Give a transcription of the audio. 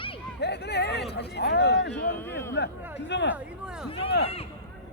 해, 그래. 자신 있어. 아, 좋아, 올라. 준성아, 준성아.